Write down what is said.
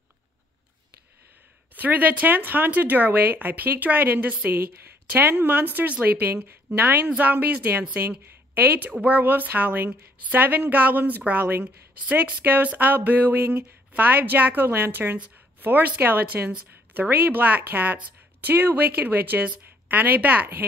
Through the 10th haunted doorway, I peeked right in to see 10 monsters leaping, 9 zombies dancing, 8 werewolves howling, 7 goblins growling, 6 ghosts a-booing, 5 jack-o'-lanterns, 4 skeletons, 3 black cats, 2 wicked witches, and a bat.